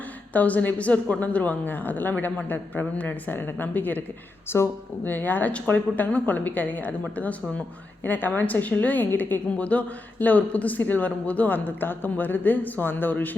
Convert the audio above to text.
1000 episode கொண்டு வந்துருவாங்க. அதெல்லாம் விட மாட்டார் பிரவீன் நாயுடு சார், எனக்கு நம்பிக்கை இருக்குது. ஸோ யாராச்சும் குழப்பி விட்டாங்கன்னா குழம்பிக்காதீங்க, அது மட்டும் தான் சொல்லணும். ஏன்னா கமெண்ட் செக்ஷன்லேயும் என்கிட்ட கேட்கும்போதோ இல்லை ஒரு புது சீரியல் வரும்போதோ அந்த தாக்கம் வருது. ஸோ அந்த ஒரு விஷயம்.